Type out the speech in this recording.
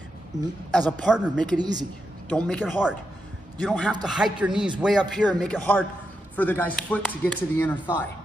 As a partner, make it easy. Don't make it hard. You don't have to hike your knees way up here and make it hard for the guy's foot to get to the inner thigh.